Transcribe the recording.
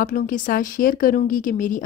आप लोगों के साथ शेयर करूंगी कि मेरी।